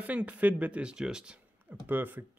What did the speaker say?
I think Fitbit is just a perfect